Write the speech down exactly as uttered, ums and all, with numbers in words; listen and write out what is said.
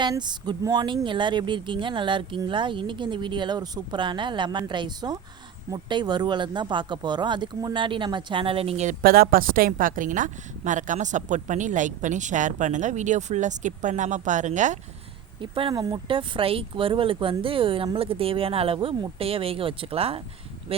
Friends, good morning. எல்லோரும் எப்படி இருக்கீங்க? நல்லா இருக்கீங்களா? இன்றைக்கி இந்த வீடியோவில் ஒரு சூப்பரான லெமன் ரைஸும் முட்டை வறுவலும் தான் பார்க்க போகிறோம். அதுக்கு முன்னாடி நம்ம சேனலை நீங்கள் இப்போ தான் ஃபஸ்ட் டைம் பார்க்குறீங்கன்னா மறக்காமல் சப்போர்ட் பண்ணி லைக் பண்ணி ஷேர் பண்ணுங்கள். வீடியோ ஃபுல்லாக ஸ்கிப் பண்ணாமல் பாருங்கள். இப்போ நம்ம முட்டை ஃப்ரை வறுவலுக்கு வந்து நம்மளுக்கு தேவையான அளவு முட்டையை வேக வச்சுக்கலாம்.